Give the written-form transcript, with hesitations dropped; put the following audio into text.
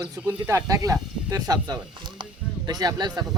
पण चुकून तिथं हात टाकला तर साप चावल. तशी आपल्याला साप.